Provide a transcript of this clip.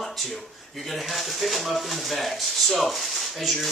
To. You're going to have to pick them up in the bags. So as you're